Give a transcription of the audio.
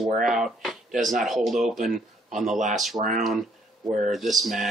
Wear out, does not hold open on the last round, where this mag.